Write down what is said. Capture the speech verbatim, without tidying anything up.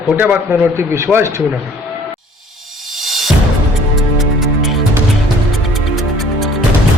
खोट्या बातम्यांवरती विश्वास ठेवू नका.